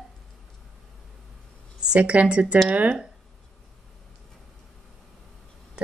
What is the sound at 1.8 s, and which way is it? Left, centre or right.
Speech, right.